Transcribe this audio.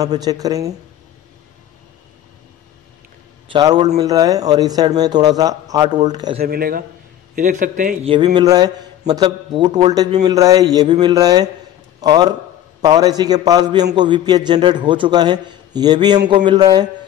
यहाँ पे चेक करेंगे, 4 वोल्ट मिल रहा है और इस साइड में थोड़ा सा 8 वोल्ट कैसे मिलेगा, ये देख सकते हैं। ये भी मिल रहा है, मतलब बूट वोल्टेज भी मिल रहा है, ये भी मिल रहा है और पावर आईसी के पास भी हमको VPH generate हो चुका है, ये भी हमको मिल रहा है।